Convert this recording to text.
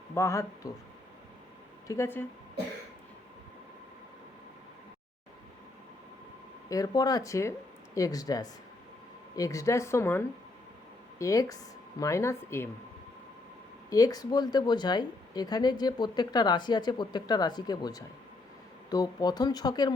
72, ঠিক আছে। এরপর আছে x dash. X dash সমান x minus M. X বলতে বোঝায় এখানে যে প্রত্যেকটা রাশি আছে প্রত্যেকটা রাশিকে বোঝায়। তো প্রথম ছকের